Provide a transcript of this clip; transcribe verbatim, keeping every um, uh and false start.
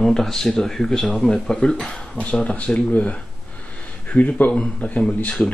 Nogen, der har siddet og hygget sig op med et par øl, og så er der selve hyttebogen, der kan man lige skrive.